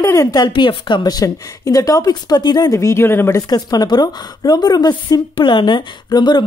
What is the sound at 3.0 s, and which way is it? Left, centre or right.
Speech, left.